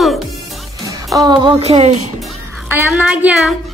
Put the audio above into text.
Oh, okay. I am Nagihan.